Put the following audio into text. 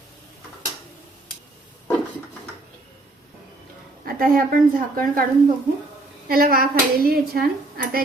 आता हे आपण झाकण काढून बघू. त्याला वाफ आलेली आहे छान. आता.